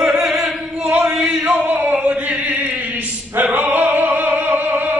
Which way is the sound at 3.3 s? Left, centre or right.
Right.